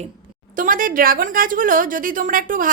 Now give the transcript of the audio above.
তোমাদের ড্রাগন গাছগুলো যদি তোমরা একটু